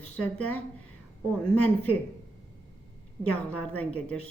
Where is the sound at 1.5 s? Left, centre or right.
Left.